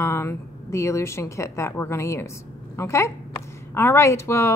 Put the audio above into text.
the elution kit that we're going to use. Okay? All right, well,